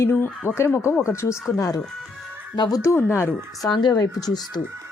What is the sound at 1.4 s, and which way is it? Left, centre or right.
Speech, left.